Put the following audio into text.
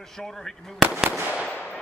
His shoulder, he can move his.